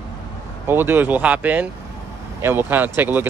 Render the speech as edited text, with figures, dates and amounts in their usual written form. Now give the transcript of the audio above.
What we'll do is we'll hop in and we'll kind of take a look at